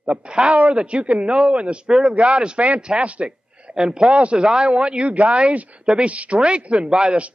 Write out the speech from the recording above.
The power that you can know in the Spirit of God is fantastic. And Paul says, I want you guys to be strengthened by the